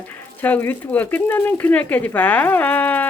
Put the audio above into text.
저하고 유튜브가 끝나는 그날까지 봐.